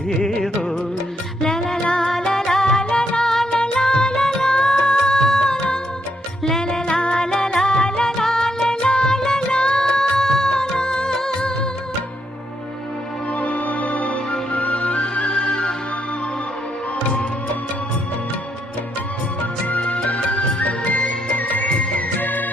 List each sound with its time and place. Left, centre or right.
0.2 s music: centre
5.1 s music: centre
6.7 s music: left
13.3 s music: left; by 15.7 s centre
19.6 s music: left